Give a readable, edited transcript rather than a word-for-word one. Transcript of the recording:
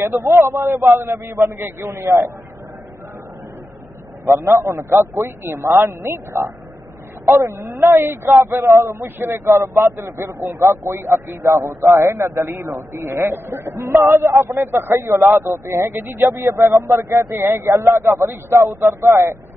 तो वो हमारे बाद नबी बन के क्यों नहीं आए? वरना उनका कोई ईमान नहीं था। और न ही काफिर और मुशरिक और बातिल फिरकों का कोई अकीदा होता है, न दलील होती है, महज अपने तखय्युलात होते हैं कि जी जब ये पैगंबर कहते हैं कि अल्लाह का फरिश्ता उतरता है।